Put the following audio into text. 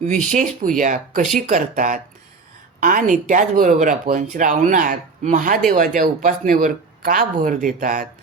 विशेष पूजा कशी करतात आणि त्याचबरोबर आपण श्रावणात महादेवाच्या उपासनेवर का भर देतात?